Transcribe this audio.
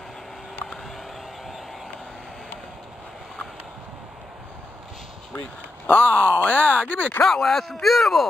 Sweet. Oh, yeah. Give me a cut, Wes. Beautiful.